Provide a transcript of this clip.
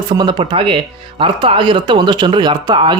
ಸಂಬಂಧಪಟ್ಟ ಹಾಗೆ ಅರ್ಥ ಆಗಿರುತ್ತೆ, ಒಂದಷ್ಟು ಜನರಿಗೆ ಅರ್ಥ.